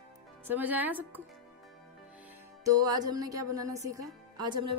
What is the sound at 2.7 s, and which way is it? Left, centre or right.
Speech, centre.